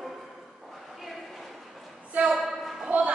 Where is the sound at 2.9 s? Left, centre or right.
Right.